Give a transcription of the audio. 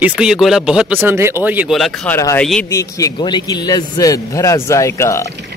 इसको ये गोला बहुत पसंद है और ये गोला खा रहा है। ये देखिए गोले की लज्जत भरा जायका।